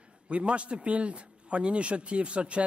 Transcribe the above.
We must build on initiatives such as